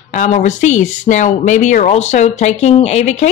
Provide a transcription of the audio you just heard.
overseas. Now, maybe you're also taking a vacation.